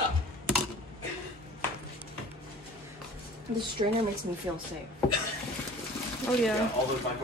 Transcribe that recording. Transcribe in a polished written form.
The strainer makes me feel safe. Oh yeah.